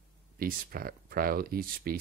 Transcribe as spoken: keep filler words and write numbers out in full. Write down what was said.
Beast Prowl, each beast.